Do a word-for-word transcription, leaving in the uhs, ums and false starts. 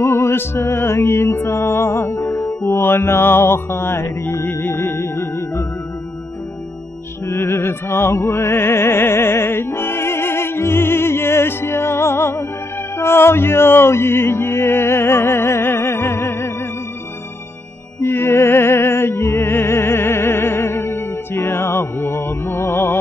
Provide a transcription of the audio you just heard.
声音在我脑海里，时常为你一夜想到又一夜，夜夜叫我梦。